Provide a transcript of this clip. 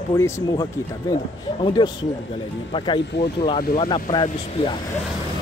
Por esse morro aqui, tá vendo? Onde eu subo, galerinha, para cair pro outro lado, lá na Praia dos Piapas.